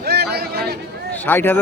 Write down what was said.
60,000।